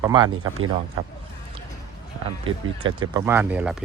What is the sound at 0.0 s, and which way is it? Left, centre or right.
Speech, centre.